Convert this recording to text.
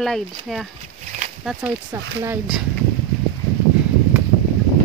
Applied, yeah, that's how it's applied.